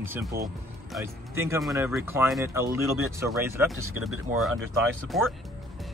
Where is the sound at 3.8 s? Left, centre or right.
Right.